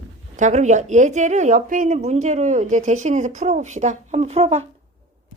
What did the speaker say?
자, 그럼 예제를 옆에 있는 문제로 이제 대신해서 풀어봅시다. 한번 풀어봐.